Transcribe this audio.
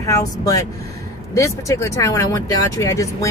House, but this particular time when I went to Dollar Tree, I just went.